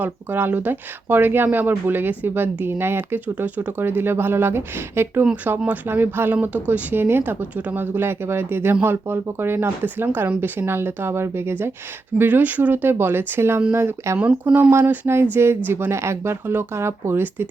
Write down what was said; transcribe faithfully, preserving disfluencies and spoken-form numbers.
অল্প করে আলু দেয়। পরে গিয়ে আমি আবার ভুলে গেছি বা দিই নাই আর কি, ছোটো ছোটো করে দিলে ভালো লাগে। একটু সব মশলা আমি ভালো মতো কষিয়ে নিয়ে তারপর ছোটো মাছগুলো একেবারে দিয়ে দিলাম। অল্প অল্প করে নাড়তেছিলাম, কারণ বেশি নাড়লে তো আবার বেগে যায়। ভিডিওর শুরুতে বলেছিলাম না, এমন কোনো মানুষ নাই যে জীবনে একবার হলেও খারাপ পরিস্থিতি।